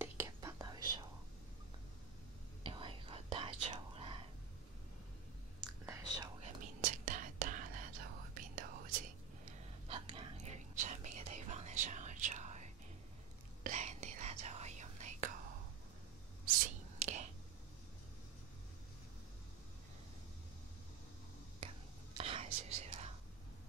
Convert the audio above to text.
啲嘅筆去掃，因為如果太粗咧，你掃嘅面積太大咧，就會變到好似黑眼圈。上面嘅地方你想去再靚啲咧，就可以用呢個線嘅，咁鞋少少啦。